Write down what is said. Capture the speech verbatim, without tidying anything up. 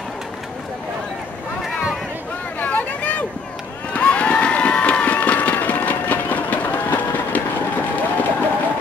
Go, go, go!